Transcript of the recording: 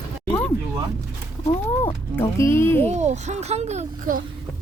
If you want. 어, 여기 오, 한국 그.